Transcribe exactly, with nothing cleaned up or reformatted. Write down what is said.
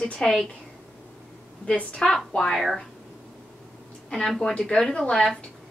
To take this top wire and I'm going to go to the left.